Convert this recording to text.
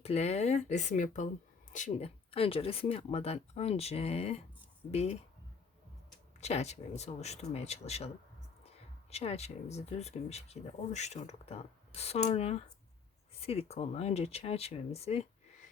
İple resim yapalım. Şimdi önce resim yapmadan önce bir çerçevemizi oluşturmaya çalışalım. Çerçevemizi düzgün bir şekilde oluşturduktan sonra silikonla önce çerçevemizi